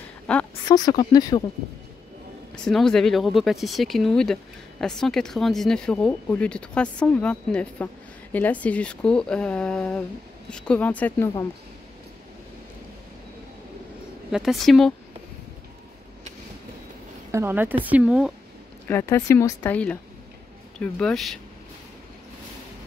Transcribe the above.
À 159 €. Sinon, vous avez le robot pâtissier Kenwood à 199 € au lieu de 329. Et là, c'est jusqu'au 27 novembre. La Tassimo. Alors, la Tassimo Style de Bosch.